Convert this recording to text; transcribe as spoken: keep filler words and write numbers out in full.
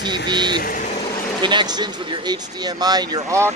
T V connections with your H D M I and your aux.